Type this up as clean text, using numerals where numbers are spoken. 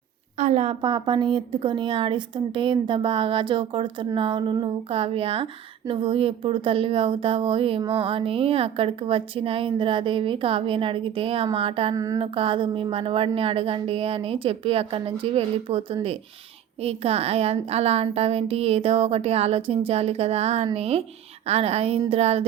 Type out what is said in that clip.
అలా పాపని ఎత్తుకొని ఆడిస్తుంటే ఎంత బాగా జోకొడుతున్నావు నువ్వు కావ్య, నువ్వు ఎప్పుడు తల్లివి అవుతావో ఏమో అని అక్కడికి వచ్చిన ఇందిరాదేవి కావ్యని అడిగితే ఆ మాట నన్ను కాదు మీ మనవడిని అడగండి అని చెప్పి అక్కడి నుంచి వెళ్ళిపోతుంది. ఇక అలా అంటావేంటి, ఏదో ఒకటి ఆలోచించాలి కదా అని ఇందిరాదేవి.